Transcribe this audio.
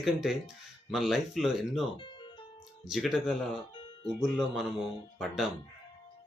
ఎందుకంటే మన లైఫ్లో ఎన్నో జిగటగల ఊబుల్లో మనము పడ్డాము.